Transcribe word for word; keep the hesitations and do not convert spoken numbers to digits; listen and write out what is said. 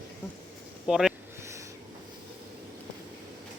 পরে।